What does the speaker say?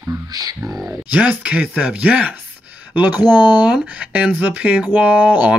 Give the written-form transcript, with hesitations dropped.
Yes, K-Seb, yes. Laquan and the pink wall. Oh,